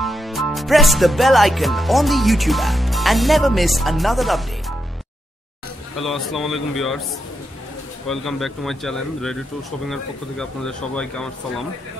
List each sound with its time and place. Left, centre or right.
0.0 s music: centre
5.9 s speech: centre
8.1 s speech: centre